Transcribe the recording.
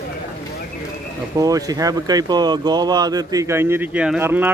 അപ്പോൾ ഷിഹാബിക്ക ഇപ്പോൾ ഗോവ അതിർത്തി കഴിഞ്ഞിരിക്കുകയാണ്.